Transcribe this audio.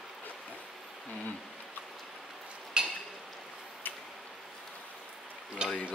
There you go.